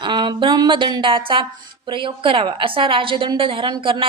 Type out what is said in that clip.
ब्रह्मदंडाचा प्रयोग करावा. असा राजदंड धारण करणारा.